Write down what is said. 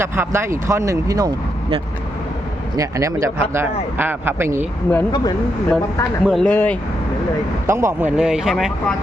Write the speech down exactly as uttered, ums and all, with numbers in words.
จะพับได้อีกท่อนหนึ่งพี่หนงเนี่ย เนี่ย อันเนี้ยมันจะพับได้ อ่า พับไปอย่างนี้ เหมือน ก็เหมือนเหมือน Brompton เหมือนเลย เหมือนเลย ต้องบอกเหมือนเลยใช่ไหม อุปกรณ์